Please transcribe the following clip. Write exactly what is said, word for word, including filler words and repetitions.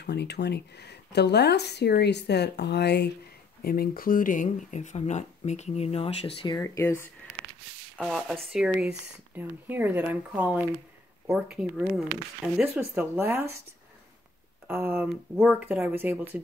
twenty twenty. The last series that I am including, if I'm not making you nauseous here, is uh, a series down here that I'm calling Orkney Runes. And this was the last um, work that I was able to